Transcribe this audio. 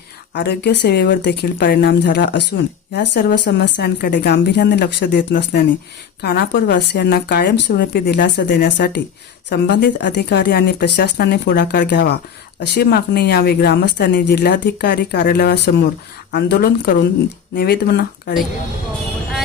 आरोग्य सेवेवर देखील परिणाम झाला असून या सर्व समस्यांकडे गांभीर्याने लक्ष देत नसल्याने खानापूरवासियांना कायमस्वरूपी दिलासा देण्यासाठी संबंधित अधिकारी आणि प्रशासनाने पुढाकार घ्यावा, अशी मागणी यावेळी ग्रामस्थांनी जिल्हाधिकारी कार्यालयासमोर आंदोलन करून निवेदन.